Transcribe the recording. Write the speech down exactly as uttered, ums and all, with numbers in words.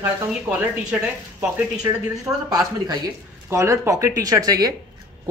दिखाता हूँ, ये collar T shirt है, pocket T shirt है। धीरे से थोड़ा सा पास में दिखाइए, collar pocket T shirt है ये।